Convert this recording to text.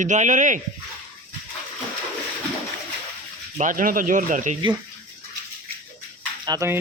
સીધો હાલો રે. બાજણું તો જોરદાર થઈ ગયું. આ તમે.